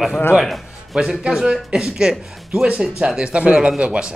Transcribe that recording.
Bueno, pues el caso es que tú ese chat, estamos hablando de WhatsApp.